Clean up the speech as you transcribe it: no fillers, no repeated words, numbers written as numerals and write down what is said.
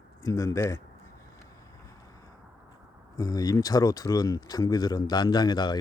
있는데 임차로 들은 장비들은 난장에다가.